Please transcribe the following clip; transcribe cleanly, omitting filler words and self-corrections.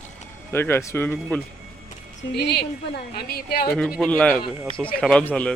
हे काय स्विमिंग पूल? स्विमिंग पूल पण आहे. स्विमिंग पूल नाही आहे ते, असंच खराब झालंय.